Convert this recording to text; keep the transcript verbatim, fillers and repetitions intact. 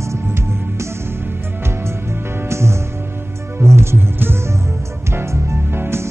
To break, baby? Why? Why would you have to break my heart?